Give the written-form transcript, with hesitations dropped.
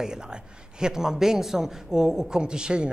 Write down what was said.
Heter man Bengtsson och kom till Kina.